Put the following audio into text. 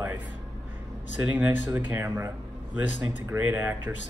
Life. Sitting next to the camera, listening to great actors.